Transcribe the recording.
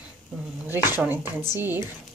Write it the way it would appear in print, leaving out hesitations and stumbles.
Riecht schon intensiv.